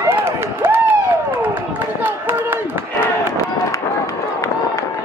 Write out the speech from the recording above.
Way to go, Brady!